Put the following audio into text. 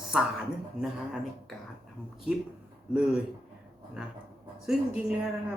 สารนะฮะในการทำคลิปเลย นะซึ่งจริงแล้วนะครับ